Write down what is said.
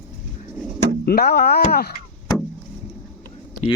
ఉండావా?